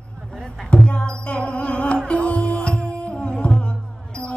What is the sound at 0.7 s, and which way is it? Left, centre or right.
Music, left.